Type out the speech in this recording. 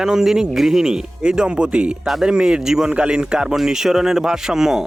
নন্দিনী গৃহিণী। এই দম্পতি তাদের মেয়ের জীবনকালীন কার্বন নিঃসরণের ভারসাম্য।